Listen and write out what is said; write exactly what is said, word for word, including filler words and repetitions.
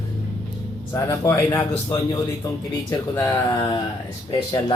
Sana po ay nagustuhan nyo ulit itong teacher ko na special.